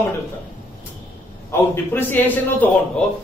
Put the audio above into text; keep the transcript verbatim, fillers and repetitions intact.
ತಗೊಂಡ್ಬಿಟ್ಟಿರ್ತಾನೆ. ಅವ್ನು ಡಿಪ್ರಿಸಿಯೇಷನ್ ತಗೊಂಡು.